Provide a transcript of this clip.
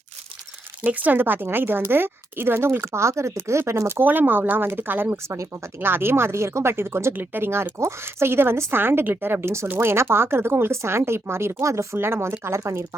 Next வந்து பார்த்தீங்கன்னா, இது வந்து உங்களுக்கு பார்க்குறதுக்கு இப்போ நம்ம கோல மாவுலாம் வந்துட்டு கலர் மிக்ஸ் பண்ணியிருப்போம் பார்த்தீங்களா, அதே மாதிரியே இருக்கும். பட் இது கொஞ்சம் கிளிட்டரிங்காக இருக்கும். ஸோ இதை வந்து சாண்ட் கிளிட்டர் அப்படின்னு சொல்லுவோம். ஏன்னா பார்க்குறதுக்கு உங்களுக்கு சாண்ட் டைப் மாதிரி இருக்கும். அதில் ஃபுல்லாக நம்ம வந்து கலர் பண்ணியிருப்பாங்க.